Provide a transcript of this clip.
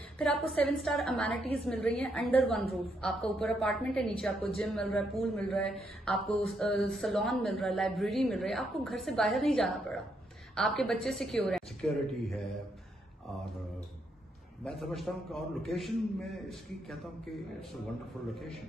फिर आपको 7 star amenities मिल रही हैं under one roof. आपका ऊपर अपार्टमेंट है, नीचे आपको जिम मिल रहा है, पूल मिल रहा है, आपको सैलून मिल रहा है, लाइब्रेरी मिल रही है, आपको घर से बाहर नहीं जाना पड़ा, आपके बच्चे सिक्योर हैं। सिक्योरिटी है और मैं समझता हूँ कि और लोकेशन में इसकी कहता हूँ कि it's a wonderful location.